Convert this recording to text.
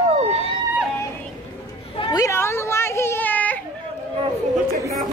We the only one here.